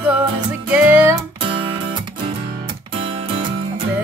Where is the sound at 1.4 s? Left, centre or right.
Centre.